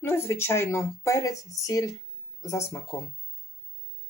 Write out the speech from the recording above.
Ну і, звичайно, перець, сіль за смаком.